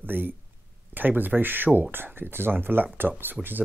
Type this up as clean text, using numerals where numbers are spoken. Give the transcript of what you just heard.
The cable is very short. It's designed for laptops, which is a